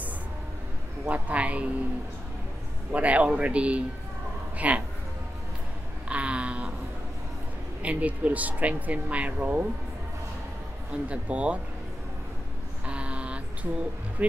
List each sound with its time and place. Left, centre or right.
1.0 s speech: right
2.9 s speech: right
6.0 s a sound: centre
7.8 s speech: centre
10.9 s speech: centre
12.8 s a sound: centre